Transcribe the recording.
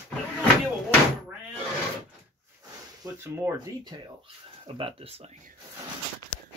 Now we're going to give a walk around with some more details about this thing.